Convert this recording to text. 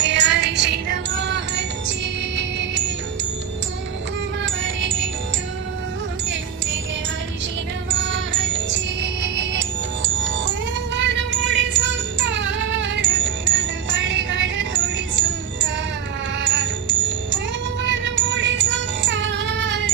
ಅರಿಶಿನವ ಹಚ್ಚಿ ಕುಂಕುಮ ಬರಿಟ್ಟು, ಕೆನ್ನೆಗೆ ಅರಿಶಿನವ ಹಚ್ಚಿ, ಹೂವನ್ನು ಮುಡಿಸುತ್ತ, ರತ್ನದ ಬಳೆಗಳ ತೊಡಿಸುತ್ತ, ಹೂವನ್ನು ಮುಡಿಸುತ್ತ.